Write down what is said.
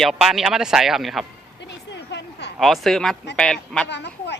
ยวปลานี่เอามาแต่ไสครับนี่ครับ ตัวนี้ซื้อเพิ่นค่ะ อ๋อ ซื้อมาแปร มา แต่ว่ามาคั่ว